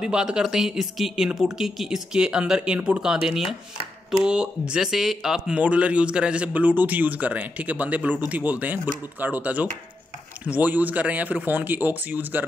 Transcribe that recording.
अभी बात करते हैं इसकी इनपुट की कि इसके अंदर इनपुट कहाँ देनी है। तो जैसे आप मॉड्यूलर यूज़ कर रहे हैं, जैसे ब्लूटूथ यूज़ कर रहे हैं, ठीक है, बंदे ब्लूटूथ ही बोलते हैं, ब्लूटूथ कार्ड होता है जो, वो यूज़ कर रहे हैं, या फिर फ़ोन की ऑक्स यूज़ कर